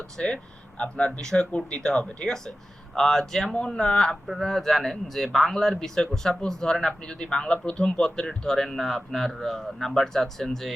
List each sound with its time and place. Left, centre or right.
0.2 s a man's voice: centre